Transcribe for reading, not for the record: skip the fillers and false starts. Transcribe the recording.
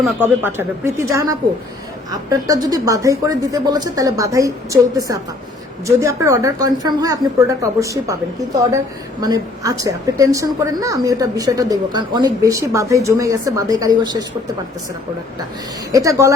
না কবে পাঠাবে? প্রীতি জাহান আপু, আপনারটা যদি বাধাই করে দিতে বলেছে তাহলে বাধাই চলতেছে আপা। যদি আপনার অর্ডার কনফার্ম হয় আপনি প্রোডাক্ট অবশ্যই পাবেন, কিন্তু অর্ডার মানে আছে, আপনি টেনশন করেন না, আমি ওটা বিষয়টা দেখবো, কারণ অনেক বেশি বাধাই জমে গেছে, বাধাই কারিগর শেষ করতে পারতেছে না প্রোডাক্টটা। এটা গলা।